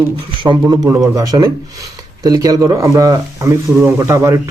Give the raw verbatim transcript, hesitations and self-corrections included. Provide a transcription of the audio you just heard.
সম্পূর্ণ পূর্ণবর্গ আসে নাই। তাহলে খেয়াল করো, আমরা আমি পুরো অঙ্কটা আবার একটু।